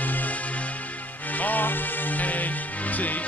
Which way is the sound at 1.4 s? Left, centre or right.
Left.